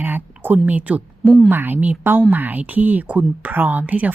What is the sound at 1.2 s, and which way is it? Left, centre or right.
Speech, centre.